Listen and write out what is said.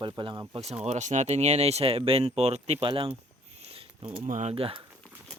Pa lang ang pags. Ang oras natin ngayon ay 7:40 pa lang ng umaga.